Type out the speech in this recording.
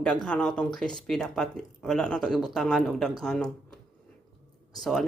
Daghan na tong crispy, dapat wala na to ibutangan og daghan, no. So.